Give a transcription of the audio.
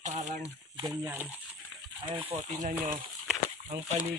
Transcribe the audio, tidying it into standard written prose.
Parang ganyan. Ayan po, tingnan nyo ang paligid.